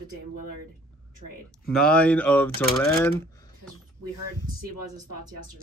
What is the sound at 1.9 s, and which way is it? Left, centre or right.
Speech, centre.